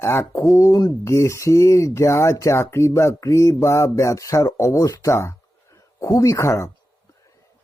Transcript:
এখন দেশের যা চাকরি বাকরি বা ব্যবসার অবস্থা খুবই খারাপ।